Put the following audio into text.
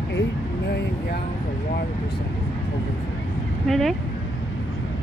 8 million gallons of water per second. Really?